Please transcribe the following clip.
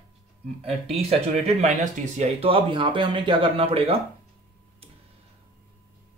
T saturated minus TCI। तो अब यहाँ पे हमें क्या करना पड़ेगा?